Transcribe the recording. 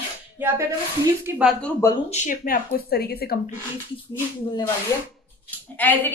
यहाँ पे अगर मैं स्लीव्स की बात करूँ, बलून शेप में आपको इस तरीके से कंप्लीटली इसकी स्लीव्स मिलने वाली है। As it.